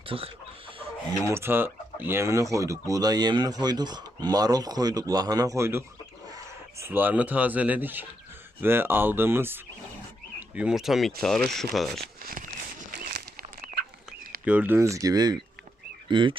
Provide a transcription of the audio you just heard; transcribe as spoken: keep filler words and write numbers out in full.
Yumurta yemini koyduk, buğday yemini koyduk, marul koyduk, lahana koyduk. Sularını tazeledik ve aldığımız yumurta miktarı şu kadar. Gördüğünüz gibi üç.